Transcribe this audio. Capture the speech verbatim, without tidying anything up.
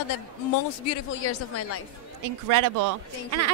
The most beautiful years of my life. Incredible. And Thank you. I